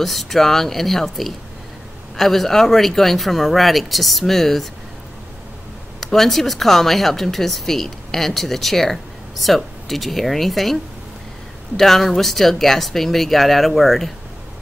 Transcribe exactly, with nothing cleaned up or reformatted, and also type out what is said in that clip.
Was strong and healthy. I was already going from erratic to smooth. Once he was calm, I helped him to his feet and to the chair. So, did you hear anything? Donald was still gasping, but he got out a word.